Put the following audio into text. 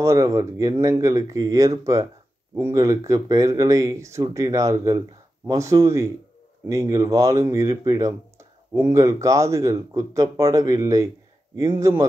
அவரவர் எண்ணங்களுக்கு ஏற்ப உங்களுக்கு பெயர்களை சூட்டினார்கள். மசூதி நீங்கள் வாழும் இருப்பிடம். உங்கள் காதுகள் குத்தப்படவில்லை. இந்து.